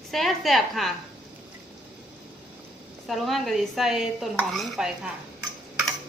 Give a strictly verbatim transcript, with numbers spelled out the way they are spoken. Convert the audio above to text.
แซ่บๆค่ะ สาวโรงงานก็สิใส่ต้นหอมลงไปค่ะ